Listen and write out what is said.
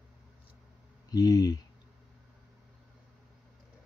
2.